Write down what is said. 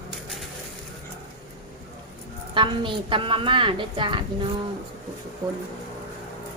ตำหมี่ตำมาม่าเด้อจ้าพี่น้องสุขุสุคน.